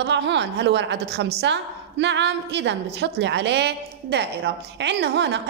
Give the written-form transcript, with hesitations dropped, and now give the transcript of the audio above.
طلع هون، هل هو العدد 5؟ نعم، إذا بتحط لي عليه دائرة. عندنا هون.